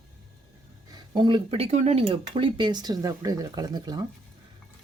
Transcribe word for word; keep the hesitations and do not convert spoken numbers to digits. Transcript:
உங்களுக்கு பிடிக்கும்னா நீங்கள் புளி பேஸ்ட் இருந்தால் கூட இதில் கலந்துக்கலாம்.